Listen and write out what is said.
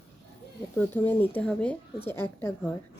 প্রথমে নিতে হবে এই যে একটা ঘর।